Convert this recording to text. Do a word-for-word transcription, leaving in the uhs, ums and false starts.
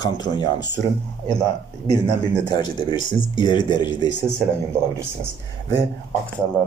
Kantron yağını sürün ya da birinden birini de tercih edebilirsiniz. İleri derecede ise selenyum da alabilirsiniz. Ve aktarlar.